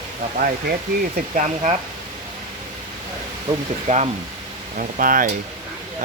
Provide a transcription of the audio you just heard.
ต่อไป test ที่ 10 กรัมครับ ตุ้ม 10 กรัมลงไป